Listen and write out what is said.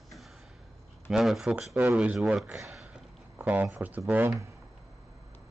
Remember, folks, always work comfortable.